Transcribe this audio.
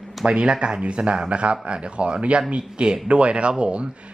ใบนี้ละกันอยู่ในสนามนะครับเดี๋ยวขออนุญาตมีเกรดด้วยนะครับผม